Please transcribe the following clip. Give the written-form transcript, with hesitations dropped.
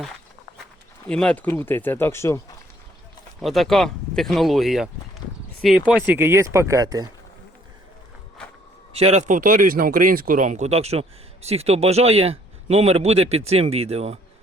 І мед крутиться. Так що отака технологія. З цієї пасіки є пакети. Ще раз повторююсь, на українську рамку. Так що всі, хто бажає, номер буде під цим відео.